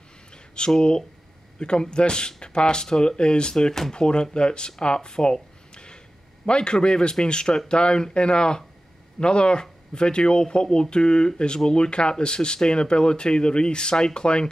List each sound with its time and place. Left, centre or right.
0.6 s speech: left